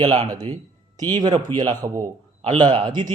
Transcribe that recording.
புயலானது தீவிர புயலாகவோ அல்லது.